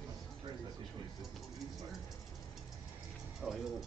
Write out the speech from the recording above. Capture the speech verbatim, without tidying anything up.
Right, so that's issue. Oh, he doesn't.